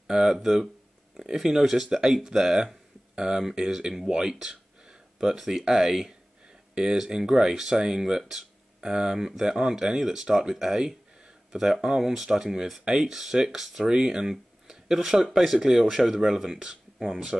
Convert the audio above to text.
If you notice, the 8 there is in white, but the A is in grey, saying that there aren't any that start with A, but there are ones starting with 8, 6, 3, and it'll show, basically it'll show the relevant ones. So.